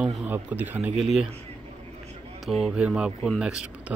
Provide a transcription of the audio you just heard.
हूँ आपको दिखाने के लिए, तो फिर मैं आपको नेक्स्ट बता।